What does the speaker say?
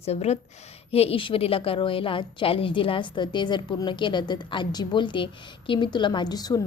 व्रत हे ईश्वरीला करायला चॅलेंज दिलं असतं, ते जर पूर्ण केलं तर आजी बोलते की मी तुला माझी सून.